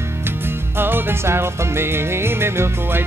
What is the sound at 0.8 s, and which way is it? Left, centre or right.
Music, right.